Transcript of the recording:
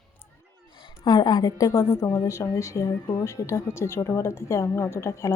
আর আরেকটা কথা তোমাদের সঙ্গে শেয়ার করবো, সেটা হচ্ছে ছোটোবেলা থেকে আমি অতটা খেলা।